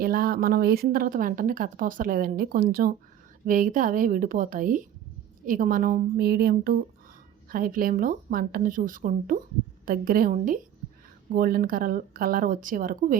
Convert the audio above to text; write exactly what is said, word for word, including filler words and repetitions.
ఇలా మనం వేసిన తర్వాత వెంటనే కదపవసరం లేదండి, కొంచెం వేగితే అవే విడిపోతాయి. ఇక మనం medium to high ఫ్లేమ్లో మంటను చూసుకుంటూ దగ్గరే ఉండి golden colour colour వచ్చే వరకు.